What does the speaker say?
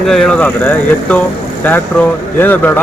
ಹೇಳೋದಾದರೆ ಎತ್ತು, ಟ್ಯಾಕ್ಟ್ರು ಏನು ಬೇಡ.